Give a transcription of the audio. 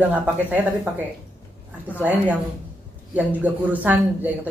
Nggak pakai saya tapi pakai artis lain yang juga kurusan.